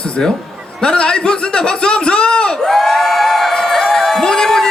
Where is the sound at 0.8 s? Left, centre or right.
Left.